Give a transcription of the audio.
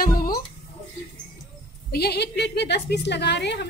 मोमो भैया एक प्लेट में 10 पीस लगा रहे हैं हम।